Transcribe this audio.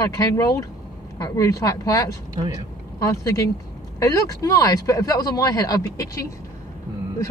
Cane rolled, like really tight plaits. Oh yeah. I was thinking, it looks nice, but if that was on my head, I'd be itching.